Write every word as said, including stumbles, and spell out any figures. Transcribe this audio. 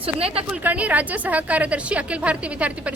ಸುಜ್ಞೇತಾ ಕುಲಕರ್ಣಿ, ರಾಜ್ಯ ಸಹ ಕಾರ್ಯದರ್ಶಿ, ಅಖಿಲ ಭಾರತೀಯ ವಿದ್ಯಾರ್ಥಿ ಪರಿಷತ್.